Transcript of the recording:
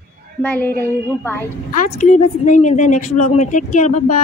मैं ले रही हूँ बाइक। आज के लिए बस इतना ही, मिलते हैं नेक्स्ट व्लॉग में। Take care, bye bye.